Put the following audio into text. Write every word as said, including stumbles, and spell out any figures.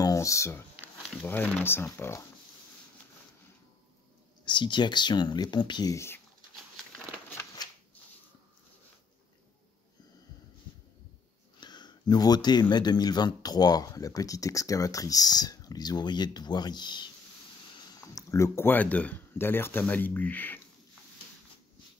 Vraiment sympa. City Action, les pompiers. Nouveauté mai deux mille vingt-trois, la petite excavatrice, les ouvriers de voirie. Le quad d'Alerte à Malibu.